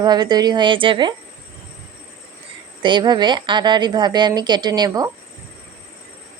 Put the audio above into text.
ভাবে তৈরি হয়ে যাবে। তো এভাবে আড়াআড়িভাবে আমি কেটে নেব।